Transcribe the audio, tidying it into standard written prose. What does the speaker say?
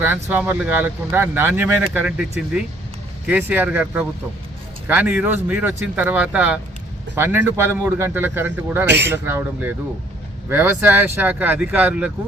ట్రాన్స్ఫార్మర్లు కాలకుండా నాణ్యమైన కరెంట్ ఇచ్చింది కేసీఆర్ గారి ప్రభుత్వం. కానీ ఈరోజు మీరు వచ్చిన తర్వాత 12-13 గంటల కరెంటు కూడా రైతులకు రావడం లేదు. వ్యవసాయ శాఖ అధికారులకు.